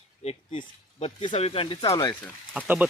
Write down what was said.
31, 32वी कांडी चालू आहे सर. आता.